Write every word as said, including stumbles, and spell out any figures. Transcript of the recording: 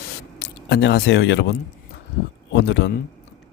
안녕하세요, 여러분. 오늘은